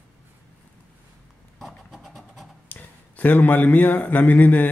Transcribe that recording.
Θέλουμε άλλη μία να μην είναι.